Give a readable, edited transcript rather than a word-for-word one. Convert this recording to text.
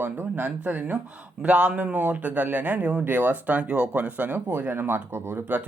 ನಂತರ ನೀವು ಬ್ರಾಹ್ಮಿ ಮುಹೂರ್ತದಲ್ಲೇ ನೀವು ದೇವಸ್ಥಾನಕ್ಕೆ ಹೋಗ್ಕೊಂಡು ಸಹ ನೀವು ಪೂಜೆಯನ್ನು ಮಾಡ್ಕೋಬೋದು. ಪ್ರತಿ.